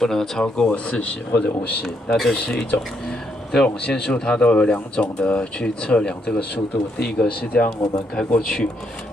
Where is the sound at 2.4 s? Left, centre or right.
Centre.